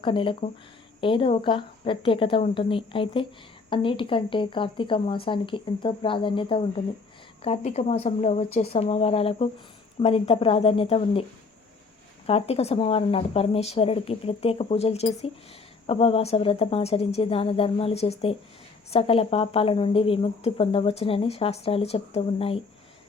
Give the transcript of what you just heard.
నెలకు ఏదో ఒక ప్రత్యేకత ఉంటుంది. అయితే అన్నిటికంటే కార్తీక మాసానికి ఎంతో ప్రాధాన్యత ఉంటుంది. కార్తీక మాసంలో వచ్చే సోమవారాలకు మరింత ప్రాధాన్యత ఉంది. కార్తీక సోమవారం నాడు పరమేశ్వరుడికి ప్రత్యేక పూజలు చేసి ఉపవాస వ్రతం ఆచరించి దాన ధర్మాలు చేస్తే సకల పాపాల నుండి విముక్తి పొందవచ్చునని శాస్త్రాలు చెప్తూ ఉన్నాయి.